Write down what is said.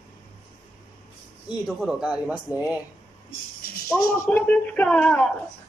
いいところがありますね。おお、そうですか。